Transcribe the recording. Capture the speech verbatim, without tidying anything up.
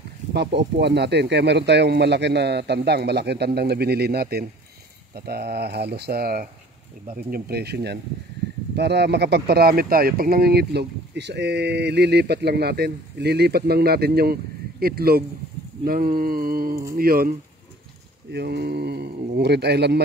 Papaupuan natin. Kaya meron tayong malaki na tandang, malaki tandang na binili natin. Tata halos sa iba rin yung presyo niyan. Para makapagparami tayo, pag nangingitlog, is, eh, lilipat lang natin. Ililipat lang natin yung itlog ng yon, yung, yung Red Island.